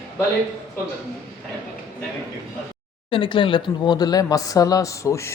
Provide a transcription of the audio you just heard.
ಬಲೆ. ನಿಕ್ಲೆನ್ ಲೆತ್ತೊಂದು ಪೋವೊಂದುಲ್ಲೆ ಮಸಾಲಾ ಸೋಷ.